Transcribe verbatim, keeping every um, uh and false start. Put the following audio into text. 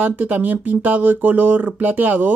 También pintado de color plateado.